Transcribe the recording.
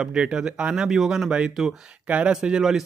Update है। आना भी होगा ना भाई तो कायरा सेजल वाली।